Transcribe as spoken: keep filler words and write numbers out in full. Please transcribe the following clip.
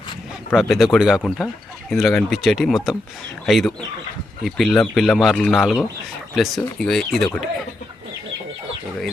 ఇప్పుడు ఆ పెద్ద కోడి కాకుండా ఇందులో కనిపించేటి మొత్తం ఐదు. ఈ పిల్ల పిల్లమార్లు నాలుగు ప్లస్ ఇగో ఇదొకటి. ఇగో.